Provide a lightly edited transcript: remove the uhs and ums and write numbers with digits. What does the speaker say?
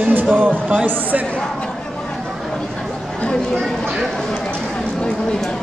For 5 set.